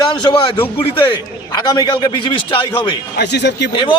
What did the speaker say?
বিধানসভায় ধূপগুড়িতে আগামীকালকে BJP strike হবে। আইসি স্যার কি? এবং